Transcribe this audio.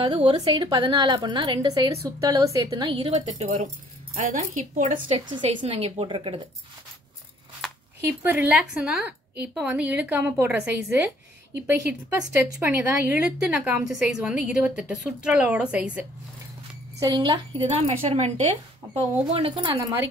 அதாவது ஒரு சைடு 14 அப்படின்னா ரெண்டு சைடு சுத்தளவு சேர்த்துனா 28 வரும். அதுதான் ஹிப்போட ஸ்ட்ரெச் சைஸ் நான் இங்கே போட்டிருக்கிறது. ஹிப்பு ரிலாக்ஸ்னா இப்போ வந்து இழுக்காமல் போடுற சைஸு. இப்போ ஹிப்பை ஸ்ட்ரெச் பண்ணி தான் இழுத்து நான் காமிச்ச சைஸ் வந்து 28 சுற்றளவோட சைஸு. சரிங்களா? இதுதான் மெஷர்மெண்ட்டு. அப்போ ஒவ்வொன்றுக்கும் நான் அந்த மாதிரி.